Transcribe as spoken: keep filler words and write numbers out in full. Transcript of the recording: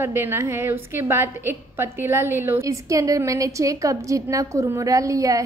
कर देना है। उसके बाद एक पतीला ले लो। इसके अंदर मैंने छः कप जितना कुरमुरा लिया है।